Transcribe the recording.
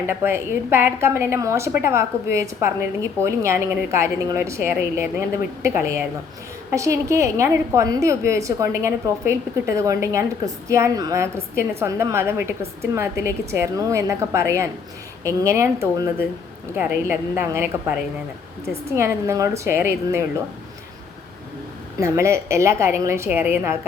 അപ്പോൾ ഈ ഒരു ബാഡ് കമൻറ്റ്, എന്നെ മോശപ്പെട്ട വാക്ക് ഉപയോഗിച്ച് പറഞ്ഞിരുന്നെങ്കിൽ പോലും ഞാനിങ്ങനെ ഒരു കാര്യം നിങ്ങളോട് ഷെയർ ചെയ്യില്ലായിരുന്നു, ഞാനത് വിട്ട് കളയായിരുന്നു. പക്ഷേ ഞാനൊരു കൊന്ത ഉപയോഗിച്ചുകൊണ്ട്, ഞാൻ പ്രൊഫൈൽ പിക്ക് ഇട്ടത് കൊണ്ട് ഞാനൊരു ക്രിസ്ത്യൻ സ്വന്തം മതം വിട്ട് ക്രിസ്ത്യൻ മതത്തിലേക്ക് ചേർന്നു എന്നൊക്കെ പറയാൻ എങ്ങനെയാണ് തോന്നുന്നത്? എനിക്കറിയില്ല എന്താ അങ്ങനെയൊക്കെ പറയുന്നതെന്ന്. ജസ്റ്റ് ഞാനിത് നിങ്ങളോട് ഷെയർ ചെയ്തതേ ഉള്ളൂ. നമ്മൾ എല്ലാ കാര്യങ്ങളും ഷെയർ ചെയ്യുന്ന ആൾക്കാർ.